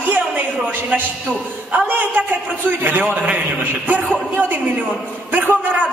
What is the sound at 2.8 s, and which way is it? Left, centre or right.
Speech, right.